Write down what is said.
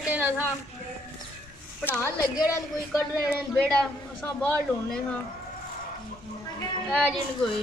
اساں پڑھان لگے نے، کوئی کڈ رہے نے بیڑا، اساں باہر لوڑنے ساں۔ اے جن کوئی۔